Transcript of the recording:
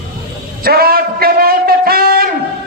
যারা আজকে বলতেছেন।